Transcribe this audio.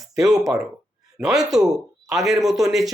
আসতেও পারো, নয়তো আগের মতো নেচো।